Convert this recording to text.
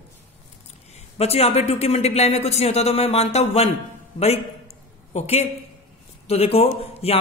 बच्चों यहाँ पे 2 के मल्टीप्लाई में कुछ नहीं होता तो मैं मानता हूं 1 भाई, ओके। तो देखो यहाँ।